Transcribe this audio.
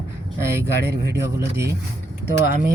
এই গাড়ির ভিডিওগুলো দিই। তো আমি।